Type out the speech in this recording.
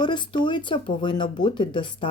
Користуються, повинно бути достатньо.